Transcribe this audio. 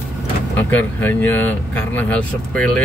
Agar hanya karena hal sepele.